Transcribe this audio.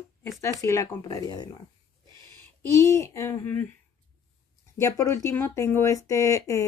Esta sí la compraría de nuevo. Y ya por último tengo este